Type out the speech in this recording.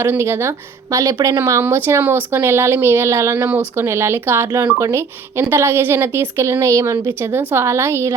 ఉంది కదా, మళ్ళీ ఎప్పుడైనా మా అమ్మ వచ్చినా మోసుకొని వెళ్ళాలి, మేము వెళ్ళాలన్నా మోసుకొని వెళ్ళాలి. కార్లో అనుకోండి ఎంత లగేజ్ అయినా తీసుకెళ్ళినా ఏమనిపించదు. సో అలా ఈ.